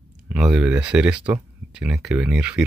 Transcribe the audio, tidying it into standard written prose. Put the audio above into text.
No debe de hacer esto, tiene que venir firme.